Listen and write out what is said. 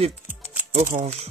Orange.